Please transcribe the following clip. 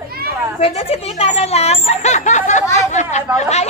Pwede si tita na lang. Ay,